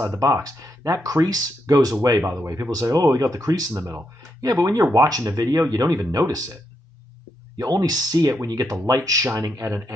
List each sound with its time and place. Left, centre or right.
0.0 s speech: right